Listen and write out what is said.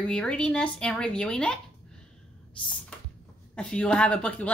Rereading this and reviewing it. If you have a book you would